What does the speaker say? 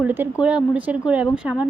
হলুদের গুঁড়া, মরিচের গুঁড়া এবং সামান্য।